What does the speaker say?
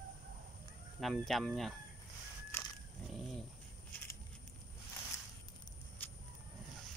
500 nha. Đấy.